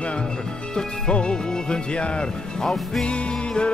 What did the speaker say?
Tot volgend jaar, auf.